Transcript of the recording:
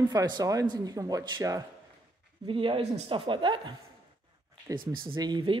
Info signs, and you can watch videos and stuff like that. There's Mrs. EEV